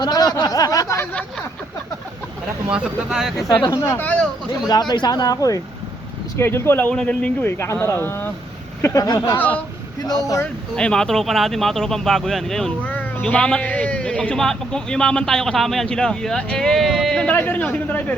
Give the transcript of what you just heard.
Tara, pasok na tayo sa kanya. Tara, pumasok na tayo kasi. Tara na. Tayo. Hindi, mag-a-apply sana ako eh. Schedule ko, launa ng linggo eh. Kakanta raw. Tao, hello world. Ay, mga tropa natin, mga tropang bago yan. Ngayon, pag yumaman tayo, kasama yan sila. Yeah, eh. Sino driver nyo? Sino driver?